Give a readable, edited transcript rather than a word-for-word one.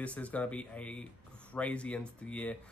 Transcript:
This is going to be a crazy end to the year.